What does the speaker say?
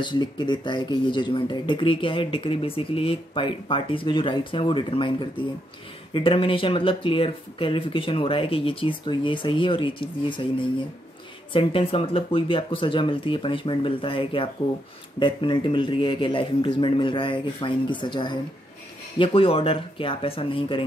लिख के देता है कि ये जजमेंट है। डिक्री क्या है? डिक्री बेसिकली एक पार्टीज़ के जो राइट्स हैं वो डिटरमाइन करती है। डिटर्मिनेशन मतलब क्लियर क्लैरिफिकेशन हो रहा है कि ये चीज़ तो ये सही है और ये चीज़ ये सही नहीं है। सेंटेंस का मतलब कोई भी आपको सज़ा मिलती है, पनिशमेंट मिलता है कि आपको डेथ पेनल्टी मिल रही है, कि लाइफ इम्प्रिजनमेंट मिल रहा है, कि फ़ाइन की सज़ा है, या कोई ऑर्डर कि आप ऐसा नहीं करेंगे।